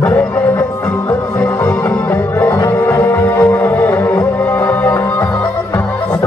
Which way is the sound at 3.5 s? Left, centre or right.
Left.